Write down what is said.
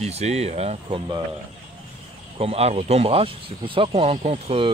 Utilisé, hein, comme arbre d'ombrage. C'est pour ça qu'on rencontre